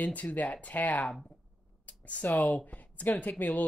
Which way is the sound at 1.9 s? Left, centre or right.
Left.